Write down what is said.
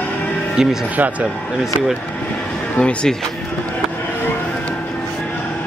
Give me some shots of it. Let me see.